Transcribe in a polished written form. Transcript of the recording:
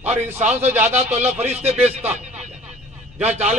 और इंसान से ज्यादा तो अल्लाह फरिश्ते भेजता। जहाँ 40।